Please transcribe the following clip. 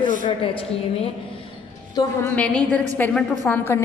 Rotor attach किए हुए हैं। तो मैंने इधर एक्सपेरिमेंट परफॉर्म करने।